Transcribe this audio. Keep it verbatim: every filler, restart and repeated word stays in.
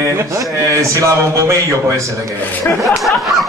Se si lava un po' meglio può essere che...